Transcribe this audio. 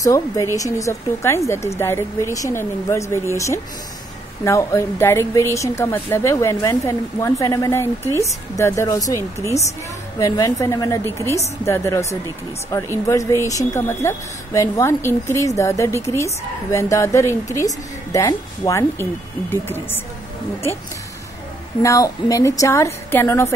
So variation is of two kinds, that is direct variation and inverse variation. Now direct variation का मतलब है when one phenomena increase, the other also increase. When one phenomena decrease, the other also decrease. और inverse variation का मतलब when one increase, the other decrease. When the other increase, then one decrease. Okay. Now मैंने चार canon of